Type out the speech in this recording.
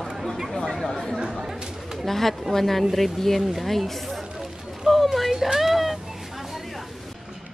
Lahat 100 yen, guys. Oh my God!